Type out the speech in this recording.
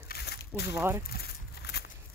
Узвари.